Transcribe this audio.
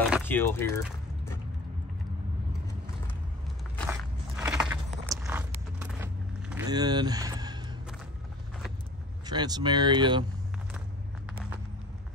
Of the keel here. And then transom area.